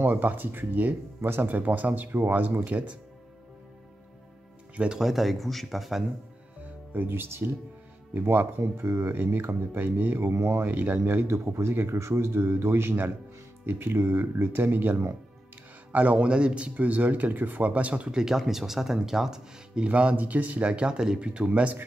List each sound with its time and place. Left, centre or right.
0.0 s speech: right
4.7 s speech: centre
5.0 s speech: centre
6.9 s speech: right
8.1 s speech: right
8.5 s speech: right
9.1 s speech: right
10.2 s speech: right
10.7 s speech: right
11.2 s speech: right
11.9 s speech: right
16.3 s speech: centre
18.2 s speech: centre
19.8 s speech: right